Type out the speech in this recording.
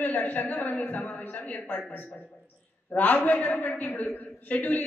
లక్ష్యంగా మనం ఈ సమావేశాన్ని ఏర్పాటు చేసుకోవాలి. రాబోయేటటువంటి ఇప్పుడు షెడ్యూల్.